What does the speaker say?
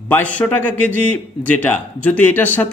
2200 টাকা কেজি যেটা, যদি এটার সাথে